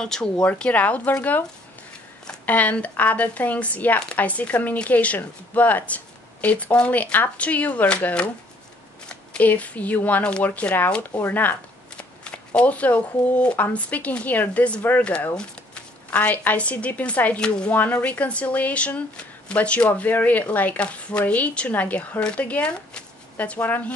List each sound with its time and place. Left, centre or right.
0.0 s a woman's voice: centre
2.4 s a woman's voice: centre